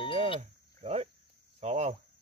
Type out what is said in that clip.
Nhá. Đấy, xó vào.